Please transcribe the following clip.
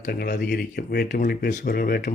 அதிகரிக்கும். வேற்றுமொழி பேசுபவர்கள் வேற்று.